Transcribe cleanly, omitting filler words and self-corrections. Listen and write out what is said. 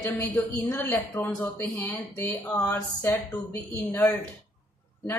में जो inner electrons होते हैं, they are said to be inert.